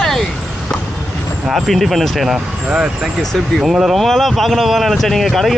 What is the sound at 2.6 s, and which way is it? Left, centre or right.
Speech, centre.